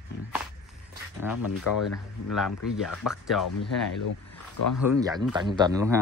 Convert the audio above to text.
Đó, mình coi nè, làm cái vợt bắt chồn như thế này luôn, có hướng dẫn tận tình luôn ha.